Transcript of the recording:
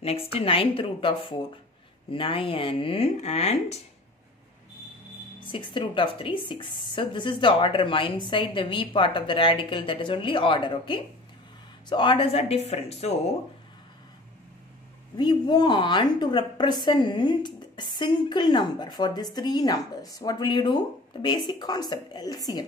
Next, ninth root of 4, 9, and sixth root of 3, 6. So this is the order. Inside the V part of the radical, that is only order, okay? So orders are different. So we want to represent a single number for these three numbers. What will you do? The basic concept, LCM.